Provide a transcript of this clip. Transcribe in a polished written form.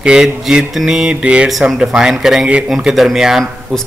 कि जितनी डेट्स हम डिफाइन करेंगे उनके दरमियान उस।